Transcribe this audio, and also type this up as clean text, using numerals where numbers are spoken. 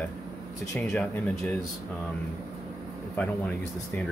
To change out images, if I don't want to use the standard